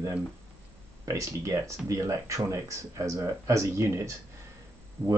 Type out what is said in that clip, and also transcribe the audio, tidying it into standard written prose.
Them basically get the electronics as a unit.